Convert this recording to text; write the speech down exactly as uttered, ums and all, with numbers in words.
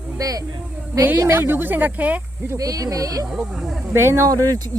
네. 매일매일 누구 생각해? 매일매일 매너를.